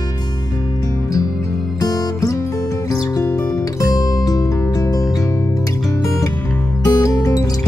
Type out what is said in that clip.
(no speech)